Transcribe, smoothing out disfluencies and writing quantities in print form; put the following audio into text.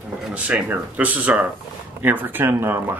And the same here. This is a African